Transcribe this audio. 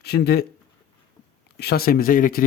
Şimdi şasemize elektriği